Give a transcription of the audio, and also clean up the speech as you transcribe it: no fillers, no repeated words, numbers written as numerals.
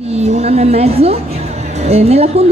Di un anno e mezzo nella